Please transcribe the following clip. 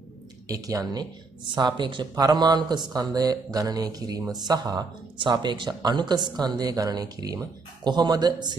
ඒ කියන්නේ සාපේක්ෂ පරමාණුක ස්කන්ධය ගණනය කිරීම සහ සාපේක්ෂ අණුක ස්කන්ධය ගණනය කිරීම කොහොමද?